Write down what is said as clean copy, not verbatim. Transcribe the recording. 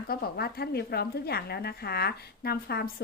ก็บอกว่าท่านมีพร้อมทุกอย่างแล้วนะคะนำความสุข